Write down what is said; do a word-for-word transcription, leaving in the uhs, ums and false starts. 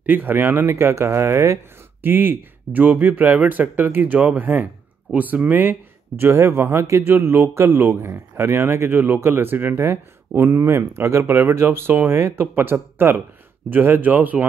ठीक, हरियाणा ने क्या कहा है कि जो भी प्राइवेट सेक्टर की जॉब हैं उसमें जो है वहाँ के जो लोकल लोग हैं, हरियाणा के जो लोकल रेसिडेंट हैं, उनमें अगर प्राइवेट जॉब सौ है तो पचहत्तर जो है जॉब्स वहाँ।